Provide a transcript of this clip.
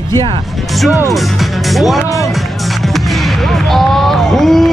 Ya. 2, 1.